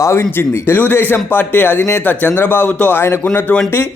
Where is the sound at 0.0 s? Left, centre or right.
Left.